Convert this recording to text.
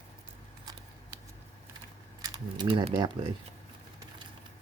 มีหลายแบบเลย